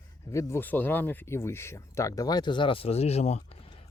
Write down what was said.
Від 200 грамів і вище. Так, давайте зараз розріжемо.